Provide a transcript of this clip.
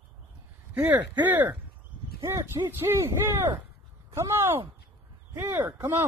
Here, here, here, Chi-Chi, here. Come on. Here, come on.